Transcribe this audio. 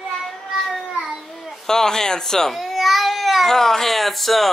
How handsome. How handsome.